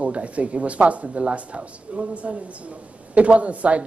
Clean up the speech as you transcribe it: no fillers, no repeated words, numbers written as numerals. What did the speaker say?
I think. It was passed in the last house. It wasn't signed into law. It wasn't signed.